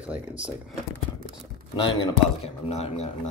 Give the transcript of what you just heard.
Like, it's like, I'm not even gonna pause the camera. I'm not.